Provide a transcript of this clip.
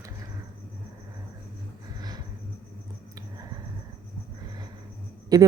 ఇది.